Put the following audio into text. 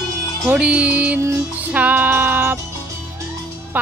হরিণ, সাপ।